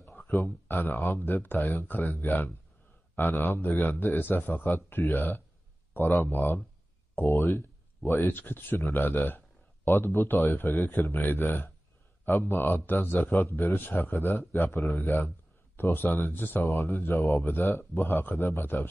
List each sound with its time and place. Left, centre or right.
0.1 s speech: left